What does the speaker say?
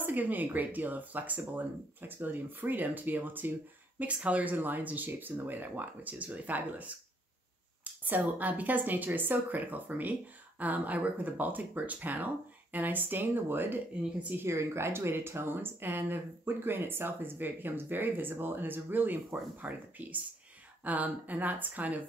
Also gives me a great deal of flexibility and freedom to be able to mix colors and lines and shapes in the way that I want, which is really fabulous. So because nature is so critical for me, I work with a Baltic birch panel, and I stain the wood, and you can see here in graduated tones, and the wood grain itself becomes very visible and is a really important part of the piece. And that's kind of